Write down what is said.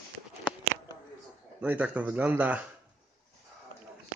No i tak to wygląda.